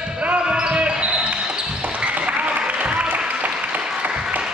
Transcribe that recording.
Bravo, Ale!